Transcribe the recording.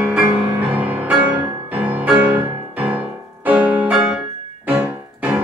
(no speech)